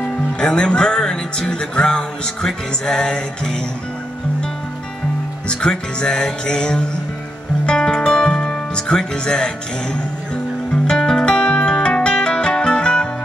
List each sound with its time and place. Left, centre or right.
0.4 s music: centre
5.5 s music: left
10.7 s music: centre